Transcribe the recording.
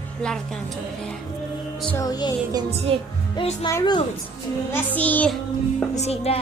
A lot of guns over there. So yeah, you can see, here's my room. It's messy. You see that?